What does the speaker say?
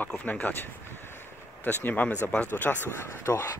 Chłopaków nękać. Też nie mamy za bardzo czasu, to